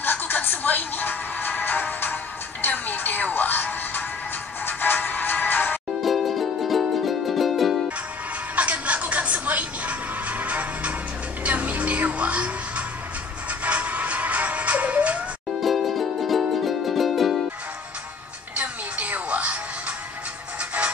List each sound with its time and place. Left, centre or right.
0.0 s music: left
6.0 s music: centre
8.5 s music: right
15.6 s music: centre
18.6 s music: right